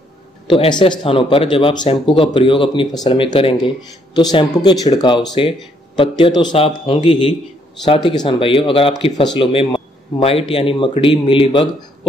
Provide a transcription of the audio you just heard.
तो ऐसे स्थानों पर जब आप शैम्पू का प्रयोग अपनी फसल में करेंगे तो शैम्पू के छिड़काव से पत्तियां तो साफ होंगी ही, साथ ही किसान भाइयों अगर आपकी फसलों में माइट यानी मकड़ी, मिलीबग।